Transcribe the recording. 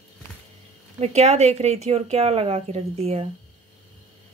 मैं क्या देख रही थी और क्या लगा के रख दिया।